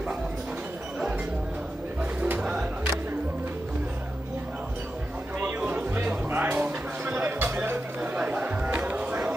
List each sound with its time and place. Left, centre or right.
5.4 s music: right
6.3 s a sound: right
6.6 s music: right
7.6 s chatter: right
8.1 s chatter: right